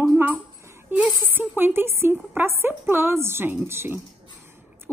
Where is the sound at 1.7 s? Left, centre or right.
Right.